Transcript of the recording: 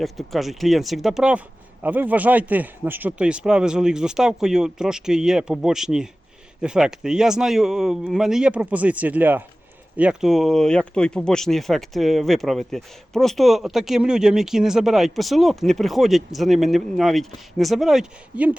Як то кажуть, клієнт завжди прав. А ви вважайте, на що тої справи з OLX доставкою трошки є побочні ефекти. Я знаю, в мене є пропозиція для як той побочний ефект виправити. Просто таким людям, які не забирають посилок, не приходять за ними, навіть не забирають, їм.